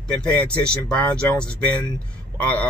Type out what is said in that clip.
Been paying attention. Byron Jones has been